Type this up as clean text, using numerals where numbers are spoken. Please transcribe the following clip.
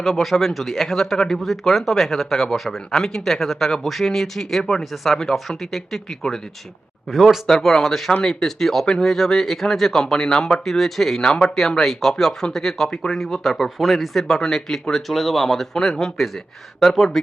টাকা বসাবেন। যদি 1000 টাকা ডিপোজিট করেন তবে 1000 টাকা বসাবেন। আমি কিন্তু 1000 টাকা বসিয়ে নিয়েছি। এরপর নিচে সাবমিট অপশনটিতে একটি ক্লিক করে দিচ্ছি। ভিউয়ার্স, তারপর আমাদের সামনে এই পেজটি ওপেন হয়ে যাবে। এখানে যে কোম্পানি নাম্বারটি রয়েছে এই নাম্বারটি আমরা এই কপি অপশন থেকে কপি করে নিব। তারপর ফোনের রিসেট বাটনে ক্লিক করে চলে যাবো আমাদের ফোনের হোম পেজে। তারপর